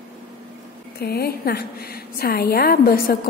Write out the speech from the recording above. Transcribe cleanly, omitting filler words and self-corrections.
Oke, nah, saya bersekolah.